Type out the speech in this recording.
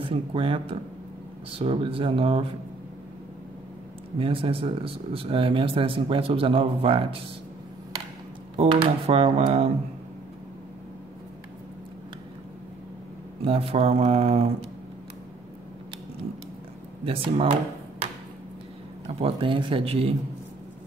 50 sobre 19, menos 350 sobre 19 watts. Ou na forma decimal, a potência de